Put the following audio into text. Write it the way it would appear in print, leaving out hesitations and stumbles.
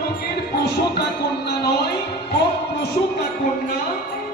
প্রসূতা কন্যা নয়, অপ্রসূতা কন্যা।